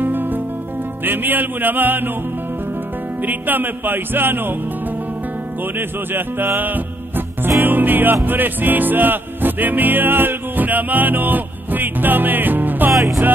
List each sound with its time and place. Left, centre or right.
0.0 s music: right
3.2 s music: right
5.8 s music: right